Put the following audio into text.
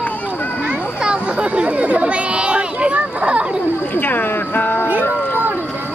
モンスターボール。じゃあ、はい。